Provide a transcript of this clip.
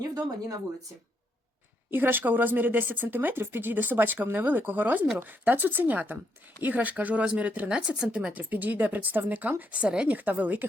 Ні вдома, ні на вулиці. Іграшка у розмірі 10 см підійде собачкам невеликого розміру та цуценятам. Іграшка ж у розмірі 13 см підійде представникам середніх та великих.